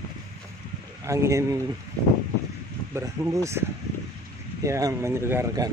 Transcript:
Angin berhembus yang menyegarkan.